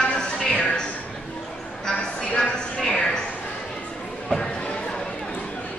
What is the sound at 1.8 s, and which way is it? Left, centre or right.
A woman's voice, centre.